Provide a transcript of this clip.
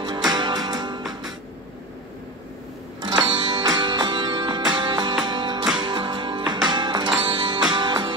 (no speech)